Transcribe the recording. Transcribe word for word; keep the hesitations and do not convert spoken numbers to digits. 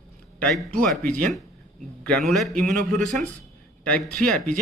Type two R P G N, granular immunofluorescence, type three R P G N.